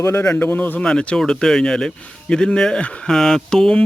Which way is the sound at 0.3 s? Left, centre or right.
Left.